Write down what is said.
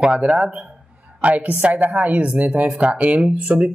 Quadrado. Aí que sai da raiz, né? Então vai ficar m sobre